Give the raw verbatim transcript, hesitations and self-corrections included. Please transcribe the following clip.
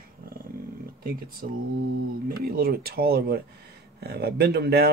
Um, I think it's a little, maybe a little bit taller, but if I bend them down.